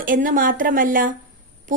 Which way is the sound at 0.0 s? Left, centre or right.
Right.